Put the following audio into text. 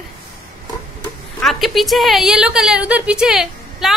आपके पीछे है येलो कलर, उधर पीछे है। लाओ।